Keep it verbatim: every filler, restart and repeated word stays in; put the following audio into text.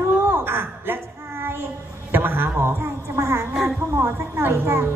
ลูก อ่ะและ ชาย จะมาหาหมอ ใช่จะมาหางานพ่อหมอสักหน่อยจ้ะ